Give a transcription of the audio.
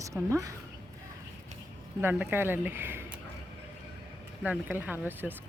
చేసుకున్న దొండకాయలండి, దొండకాయలు హార్వెస్ట్ చేసుకున్నాం.